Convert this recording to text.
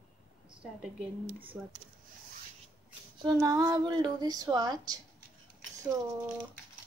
Start again the swatch. So now I will do the swatch. So.